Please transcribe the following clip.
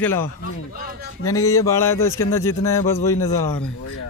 के अलावा, यानी कि ये बाड़ा है तो इसके अंदर जितने हैं बस वही नज़र आ रहे हैं।